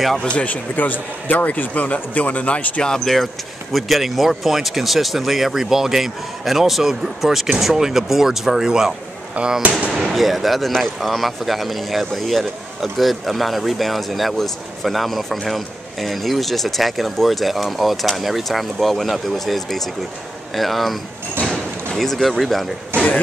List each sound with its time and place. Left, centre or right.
0.2 s speech: left
0.7 s a man's voice: left
2.9 s speech: centre
9.6 s speech: right
9.9 s speech: centre
21.5 s a sound: centre
22.9 s a sound: right